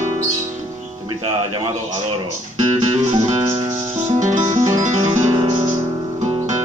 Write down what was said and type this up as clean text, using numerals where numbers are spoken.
Temita llamado Adoro.